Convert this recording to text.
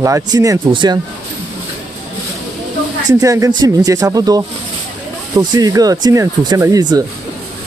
来纪念祖先。今天跟清明节差不多，都是一个纪念祖先的日子。